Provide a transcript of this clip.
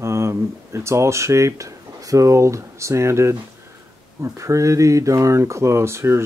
It's all shaped, filled, sanded. We're pretty darn close.